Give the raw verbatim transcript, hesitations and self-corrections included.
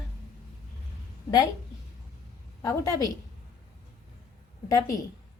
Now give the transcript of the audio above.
Dye, ആ കുട്ടാപ്പി, കുട്ടാപ്പി.